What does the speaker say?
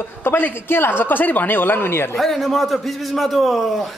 तपाईँले के लाग्छ, कसरी भने होला नि उनीहरूले? होइन, म त्यो बिचबिचमा त्यो।